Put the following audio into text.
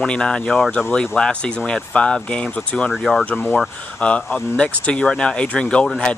29 yards. I believe last season we had 5 games with 200 yards or more. Next to you right now, Adrian Goldin had